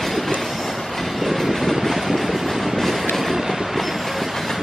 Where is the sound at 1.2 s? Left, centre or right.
Centre.